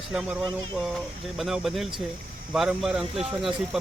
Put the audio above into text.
માછલા મારવાનો જે બનાવ બનેલ છે, વારંવાર અંકલેશ્વરના શ્રી.